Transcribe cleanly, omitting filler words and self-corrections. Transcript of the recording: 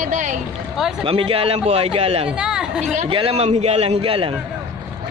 Day. Ma'am, higa lang po, higa lang. Higa lang, ma'am, higa lang, higa lang.